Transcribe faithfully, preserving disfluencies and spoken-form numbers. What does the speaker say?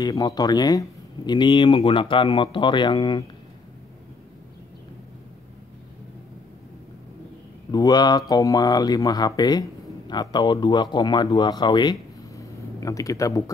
Motornya ini menggunakan motor yang dua koma lima H P atau dua koma dua K W. Nanti kita buka.